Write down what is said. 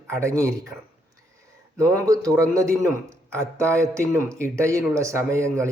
അടങ്ങിയിരിക്കണം. നോമ്പ് തുറന്നതിനും അത്താഴത്തിനും ഇടയിലുള്ള സമയങ്ങളിൽ.